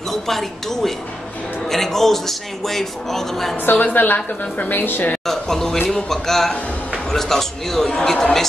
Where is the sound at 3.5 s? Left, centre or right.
Left.